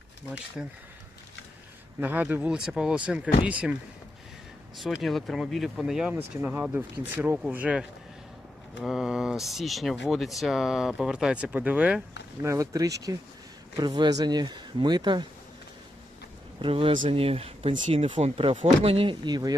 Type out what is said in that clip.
Бачите. Нагадую, вулиця Павла Лисенка, 8. Сотні електромобілів по наявності. Нагадую, в кінці року вже з січня вводиться, повертається ПДВ на електрички. Привезені мита, привезені пенсійний фонд переоформлені і воєнний.